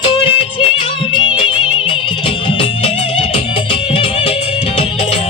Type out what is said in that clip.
করেছি আমি।